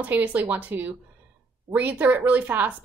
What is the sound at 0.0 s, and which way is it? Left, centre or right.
A woman's voice, right.